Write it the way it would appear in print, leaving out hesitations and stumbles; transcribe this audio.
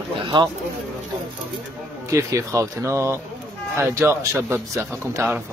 تاعها كيف كيف خاوتنا، حاجة شابه بزاف راكم تعرفوا.